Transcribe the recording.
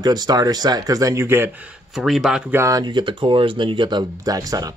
Good starter set, because then you get 3 Bakugan, you get the cores, and then you get the deck setup.